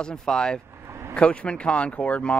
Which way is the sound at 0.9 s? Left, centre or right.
Right.